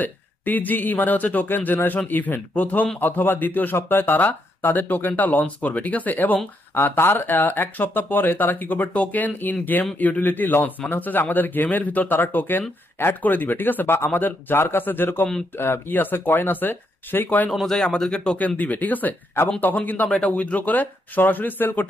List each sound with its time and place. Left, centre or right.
0.0 s speech: left
17.5 s speech: centre
18.6 s speech: left